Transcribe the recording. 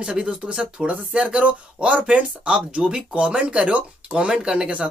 सभी दोस्तों के साथ थोड़ा सा शेयर करो। और फ्रेंड्स आप जो भी कमेंट कर रहे हो, कमेंट करने के साथ।